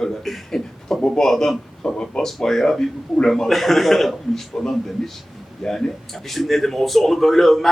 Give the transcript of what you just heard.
Bu adam basbayağı bir ulema adammış falan demiş. Yani Bizim Nedim olsa onu böyle övmez.